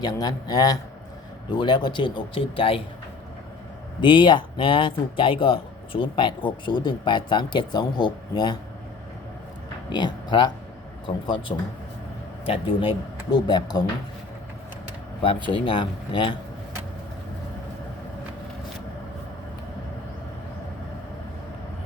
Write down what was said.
อย่างนั้นนะ ดูแล้วก็ชื่นอกชื่นใจ ดีอ่ะนะถูกใจก็ 0860183726 นะ เนี่ยพระของพรสงฆ์ จัดอยู่ในรูปแบบของ ความสวยงามนะ